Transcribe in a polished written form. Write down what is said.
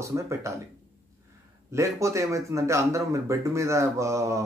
కోసమే పెట్టాలి. లేకపోతే ఏమవుతుందంటే అందరం మీరు బెడ్ మీద.